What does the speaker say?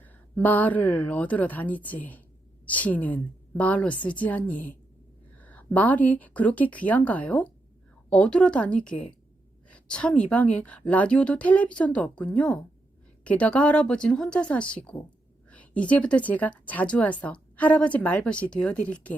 말을 얻으러 다니지. 시는 말로 쓰지 않니? 말이 그렇게 귀한가요? 얻으러 다니게. 참 이 방엔 라디오도 텔레비전도 없군요. 게다가 할아버지는 혼자 사시고. 이제부터 제가 자주 와서 할아버지 말벗이 되어드릴게요.